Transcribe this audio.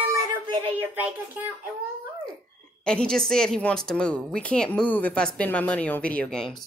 A little bit of your bank account, it won't hurt. And he just said he wants to move. We can't move if I spend my money on video games.